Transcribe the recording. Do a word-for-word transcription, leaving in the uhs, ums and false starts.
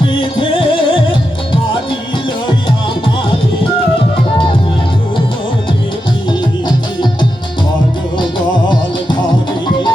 বিধে মারিল আমারে, ত্রিভুবনে বিধি বড় বল ধরে।